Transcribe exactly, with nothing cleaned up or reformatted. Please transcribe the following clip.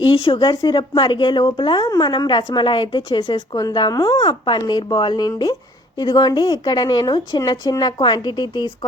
ఈ sugar syrup మరిగే లోపల మనం రసమలై అయితే చేసేసుకుందాము ఆ పన్నీర్ బాల్ నుండి. ఇదిగోండి, ఇక్కడ నేను చిన్న చిన్న క్వాంటిటీ తీసుకొని.